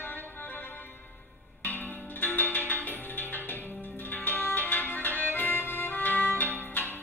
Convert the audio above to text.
(no speech)